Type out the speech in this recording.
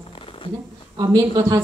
होइन। मेन कथा।